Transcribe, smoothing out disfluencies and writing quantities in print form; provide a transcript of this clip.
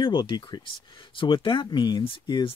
Here will decrease. So what that means is